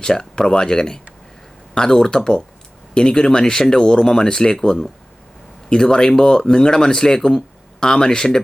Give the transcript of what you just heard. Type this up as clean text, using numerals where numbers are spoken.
പ്രവാചകനെ. അതോർത്തപ്പോൾ എനിക്കൊരു മനുഷ്യന്റെ ഓർമ്മ മനസ്സിലേക്ക് വന്നു. ഇത് പറയുമ്പോൾ നിങ്ങളുടെ മനസ്സിലേക്കും ആ മനുഷ്യന്റെ